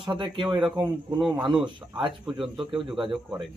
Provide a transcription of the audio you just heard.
সাথে কেউ এরকম কোনো মানুষ আজ পর্যন্ত কেউ যোগাযোগ করেনি।